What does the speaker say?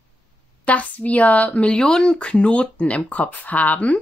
Dass wir Millionen Knoten im Kopf haben.